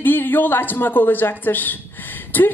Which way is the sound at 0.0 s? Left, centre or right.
Left.